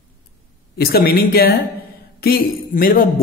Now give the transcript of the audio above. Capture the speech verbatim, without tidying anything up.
इसका मीनिंग क्या है कि मेरे पास।